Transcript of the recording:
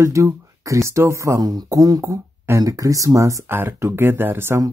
You Christopher Nkunku and Christmas are together. Some.